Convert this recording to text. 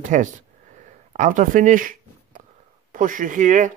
Test. After finish, push here.